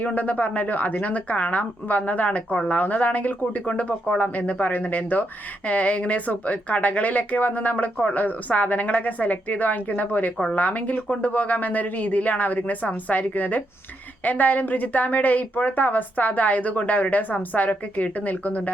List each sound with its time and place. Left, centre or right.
0.0 s speech: left